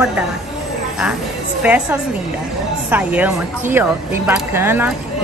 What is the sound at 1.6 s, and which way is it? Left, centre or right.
A woman's voice, centre.